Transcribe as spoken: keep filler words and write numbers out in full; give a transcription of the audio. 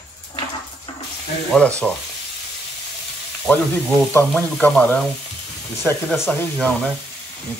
Olha só. Olha o rigor, o tamanho do camarão. Isso é aqui dessa região, né?